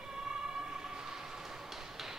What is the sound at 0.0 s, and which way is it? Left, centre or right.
Train, centre.